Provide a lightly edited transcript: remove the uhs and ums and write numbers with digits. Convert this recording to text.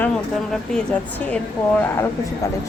মধ্যে আমরা পেয়ে যাচ্ছি। এরপর আরও কিছু কালেকশন।